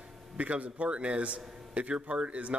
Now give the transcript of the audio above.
Becomes important is if your part is not